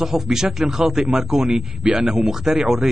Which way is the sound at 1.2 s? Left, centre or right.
Right.